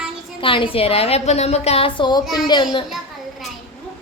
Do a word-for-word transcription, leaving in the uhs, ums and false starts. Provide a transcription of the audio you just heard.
കാണിച്ചു തരാം. അപ്പം നമുക്ക് ആ സോപ്പിന്റെ ഒന്ന് കളറായിരുന്നു.